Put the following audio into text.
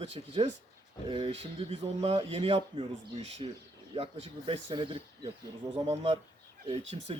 Çekeceğiz. Şimdi biz onunla yeni yapmıyoruz bu işi. Yaklaşık bir 5 senedir yapıyoruz. O zamanlar kimse